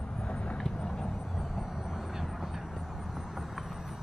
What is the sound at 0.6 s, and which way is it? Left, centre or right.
Vehicle, centre.